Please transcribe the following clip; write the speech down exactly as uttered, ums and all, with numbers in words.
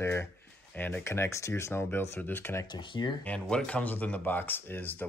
There, and it connects to your snowmobile through this connector here. And what it comes with in the box is the